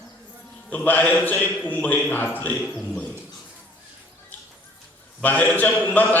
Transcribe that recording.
तर बाहेरचं एक कुंभ आहे आणि आतलं एक कुंभ आहे. बाहेरच्या कुंभात.